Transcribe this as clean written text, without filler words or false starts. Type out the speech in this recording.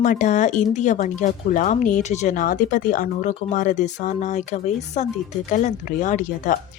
மட்ட இந்திய வணிக குழாம் நேற்று ஜனாதிபதி அனுரகுமார திசாநாயக்கவை சந்தித்து கலந்துரையாடியது.